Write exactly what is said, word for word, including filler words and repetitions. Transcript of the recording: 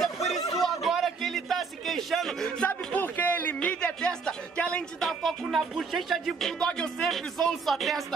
É por isso agora que ele tá se queixando. Sabe por que ele me detesta? Que além de dar foco na bochecha de bulldog, eu sempre sou sua testa.